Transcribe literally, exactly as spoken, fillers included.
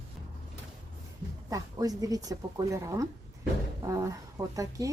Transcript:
Так, ось дивіться по кольорам. А, отакі.